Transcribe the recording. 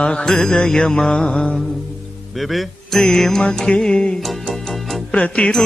హృదయమా బేబీ ప్రేమకే ప్రతిరూ.